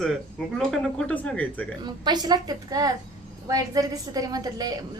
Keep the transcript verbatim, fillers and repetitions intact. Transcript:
मग लोकांना खोटं सांगायचं काय? मग पैसे लागतात का? वाईट जरी दिसलं तरी म्हणतात लय.